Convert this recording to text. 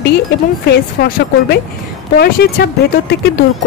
এবং ফেস ফর্সা করবে, বয়সের ছাপ ভেতর থেকে দূর করবে।